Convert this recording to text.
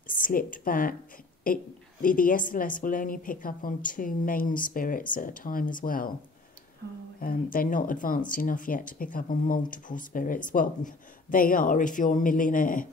Slipped back. The SLS will only pick up on two main spirits at a time as well. Oh, okay. They're not advanced enough yet to pick up on multiple spirits. Well, they are if you're a millionaire.